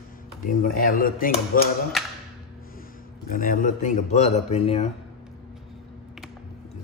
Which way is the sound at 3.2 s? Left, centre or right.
Left.